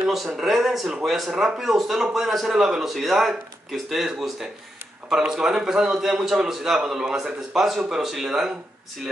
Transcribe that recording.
No se enreden, se los voy a hacer rápido. Ustedes lo pueden hacer a la velocidad que ustedes gusten. Para los que van empezando no tienen mucha velocidad, bueno, lo van a hacer despacio, pero si le dan